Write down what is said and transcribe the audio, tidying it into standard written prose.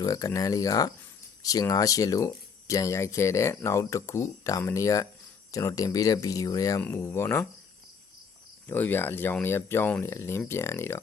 ဂဏန်းလေးက858လို့ပြန်ရိုက်ခဲ့တယ်။နောက်တစ်ခုဒါမနေ့ကကျွန်တော်တင်ပေးတဲ့ဗီဒီယိုတွေကမူပေါ့နော်။ဟုတ်ပြီဗျအရောင်တွေကပြောင်းနေအလင်းပြန်နေတော့။